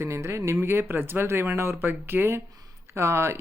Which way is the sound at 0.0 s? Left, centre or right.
Right.